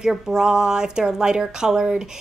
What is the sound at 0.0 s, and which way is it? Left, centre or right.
A woman's voice, centre.